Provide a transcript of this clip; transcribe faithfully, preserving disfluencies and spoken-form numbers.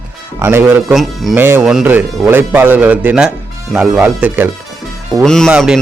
அனைவருக்கும் மே ஒன்று உழைப்பாளர்கள் தின நல்வாழ்த்துக்கள். உண்மை அப்படின்னு.